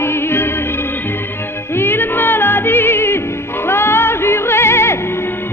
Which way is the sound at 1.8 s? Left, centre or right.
Left.